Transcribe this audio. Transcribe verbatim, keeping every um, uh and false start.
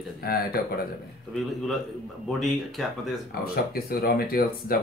হ্যাঁ, এটাও করা যাবে। তবে এগুলো বডি কি আপনাদের কাছে? সবকিছু র মেটেরিয়ালস।